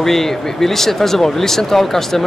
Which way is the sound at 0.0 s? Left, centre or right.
Centre.